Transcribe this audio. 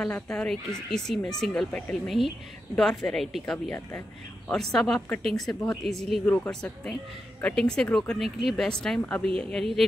आता है और एक इसी में सिंगल पेटल में ही डॉर्फ वेराइटी का भी आता है। और सब आप कटिंग से बहुत इजीली ग्रो कर सकते हैं। कटिंग से ग्रो करने के लिए बेस्ट टाइम अभी है, यानी।